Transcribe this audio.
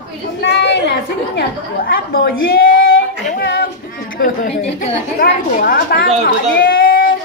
Hôm nay là sinh nhật của Apple Dê, đúng không? Con của ba Thọ Dê.